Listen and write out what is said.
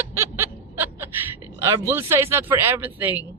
Our bulsa is not for everything.